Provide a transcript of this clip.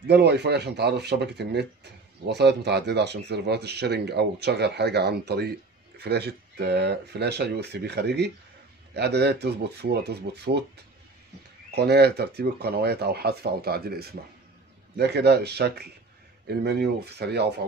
ده الواي فاي عشان تعرف شبكة النت، وسائط متعددة عشان سيرفرات ال sharing أو تشغل حاجة عن طريق فلاشة USB خارجي. اعدادات تظبط صورة، تظبط صوت، قناة، ترتيب القنوات أو حذف أو تعديل اسمها. ده كده الشكل المنيو في سريع وفي.